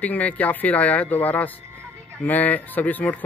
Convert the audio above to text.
में क्या फिर आया है। दोबारा मैं सर्विस मोड।